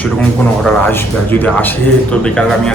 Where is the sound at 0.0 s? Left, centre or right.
Centre.